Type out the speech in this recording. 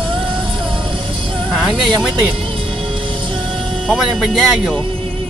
หางเนี่ยยังไม่ติด เพราะมันยังเป็นแยกอยู่